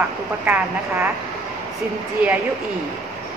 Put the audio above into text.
ทุกประการนะคะ ซินเจียยุอี